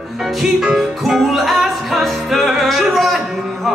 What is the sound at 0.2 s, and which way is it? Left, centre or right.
Music, centre.